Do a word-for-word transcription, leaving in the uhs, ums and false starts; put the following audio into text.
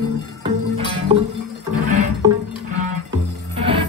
(no speech)